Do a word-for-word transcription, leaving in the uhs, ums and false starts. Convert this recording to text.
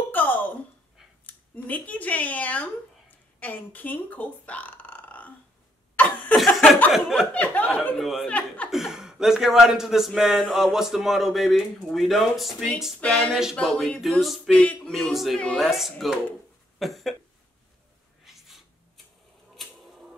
Cuco, Nicky Jam, and King Kosa. I have no idea. Let's get right into this, man. Uh, what's the motto, baby? We don't speak Spanish, but we do speak music. Let's go.